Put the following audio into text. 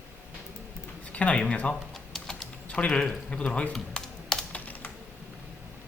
스캐너 이용해서 처리를 해보도록 하겠습니다.